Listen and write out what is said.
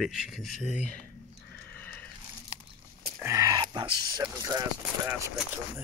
Bits you can see. About £7,000 spent on this.